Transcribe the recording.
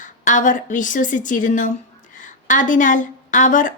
അവർ വിശ്വസിച്ചിരുന്നു. അതിനാൽ അവർ